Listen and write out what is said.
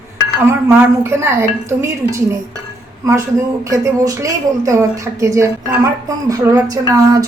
আমার মার মুখে না একদমই রুচি নেই। মা শুধু খেতে বসলেই বলতে থাকে যে আমার একদম ভালো লাগছে না।